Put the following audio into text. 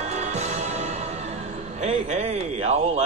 Hey, hey, Owl.